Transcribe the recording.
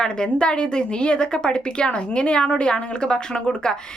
കാണുമ്പോൾ എന്താണ് ഇത്, നീ ഏതൊക്കെ പഠിപ്പിക്കുകയാണോ, ഇങ്ങനെയാണോടി ആണുങ്ങൾക്ക് ഭക്ഷണം കൊടുക്കുക?